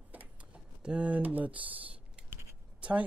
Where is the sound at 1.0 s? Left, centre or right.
Right.